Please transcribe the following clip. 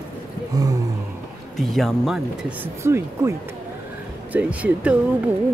哦，Diamante 是最贵的，这些都不。